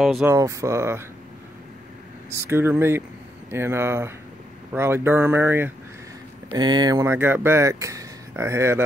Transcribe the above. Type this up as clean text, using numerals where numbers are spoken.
Off scooter meet in Raleigh-Durham area, and when I got back, I had